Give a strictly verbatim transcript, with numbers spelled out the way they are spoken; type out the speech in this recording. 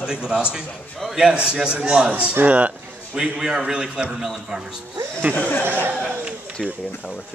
Big Lebowski? Yes, yes it was. Yeah. We, we are really clever melon farmers. Dude, I got an hour.